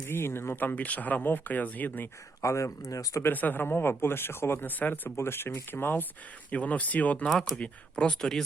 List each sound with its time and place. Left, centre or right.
0.0 s speech: left
2.4 s speech: left
3.2 s speech: left
7.3 s speech: centre
7.6 s speech: centre